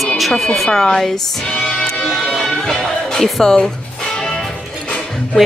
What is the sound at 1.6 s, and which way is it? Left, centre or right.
Music, centre.